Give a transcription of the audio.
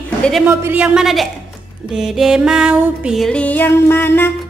Dede mau pilih yang mana, Dek? Dede mau pilih yang mana?